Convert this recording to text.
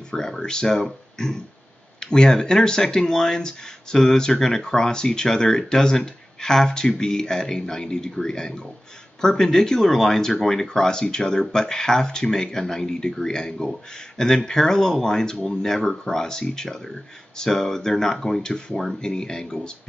Forever. So we have intersecting lines, so those are going to cross each other. It doesn't have to be at a 90-degree angle. Perpendicular lines are going to cross each other, but have to make a 90-degree angle. And then parallel lines will never cross each other, so they're not going to form any angles.